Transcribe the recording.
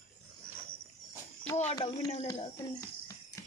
Bo dok bina dah lo kena.